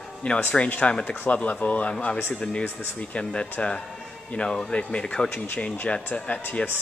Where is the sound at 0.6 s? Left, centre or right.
Left.